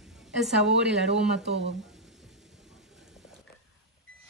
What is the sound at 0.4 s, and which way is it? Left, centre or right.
Speech, centre.